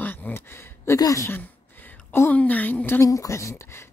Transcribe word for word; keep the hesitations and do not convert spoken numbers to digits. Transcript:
Regression. All nine delinquent.